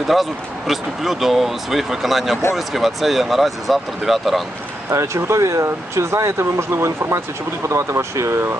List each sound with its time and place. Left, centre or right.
0.1 s speech: centre
4.9 s speech: right
7.7 s speech: right